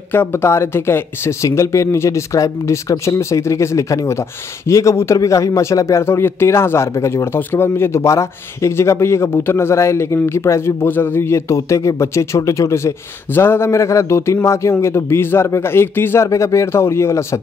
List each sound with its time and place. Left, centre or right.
0.1 s speech: left
1.4 s speech: left
6.0 s speech: left
7.3 s speech: left
16.3 s speech: left